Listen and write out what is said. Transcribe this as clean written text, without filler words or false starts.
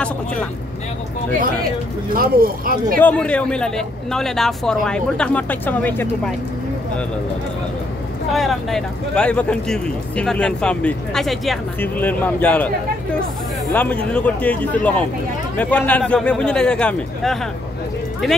Ko ci làmb. Doomu réew mi la de, nawle daa foor, waaye bul tax ma toj sama weccetu baay. Soo yaram day daw. Waa Iba Kane TV, suivre leen femme bi. Aca, jeex na. Suivre leen Mame Diarra. Lamb ji dina ko téye ji ci loxoom. Mais kon naan si yow, mais bu ñu dajee Gàmbi. Dinañ.